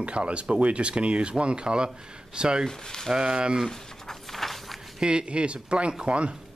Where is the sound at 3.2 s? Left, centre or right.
Centre.